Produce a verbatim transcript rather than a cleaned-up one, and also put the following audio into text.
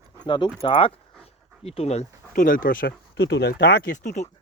Na dół, tak. I tunel. Tunel proszę. Tu tunel. Tak, jest tu, tu.